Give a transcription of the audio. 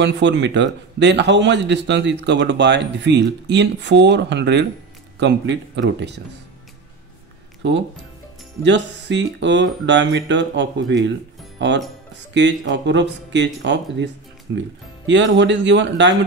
4 meter, then how much distance is covered by the wheel in 400 complete rotations? So just see a diameter of a wheel or sketch of rough sketch of this wheel. Here what is given? Diameter.